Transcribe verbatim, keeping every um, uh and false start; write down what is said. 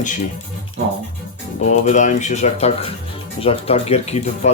No. Bo wydaje mi się, że jak tak, że jak tak gierki dwa.